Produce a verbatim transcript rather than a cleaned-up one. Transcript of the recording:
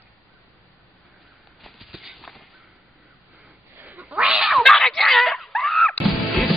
Not again!